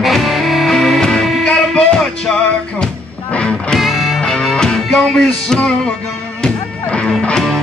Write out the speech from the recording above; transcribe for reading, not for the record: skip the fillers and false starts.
You got a boy child coming. Gonna be a son of a gun.